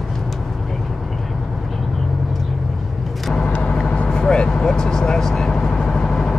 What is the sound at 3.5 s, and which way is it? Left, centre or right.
Vehicle, centre.